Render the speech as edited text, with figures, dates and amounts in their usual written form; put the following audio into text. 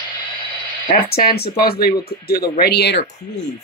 F10 supposedly will do the radiator cooling.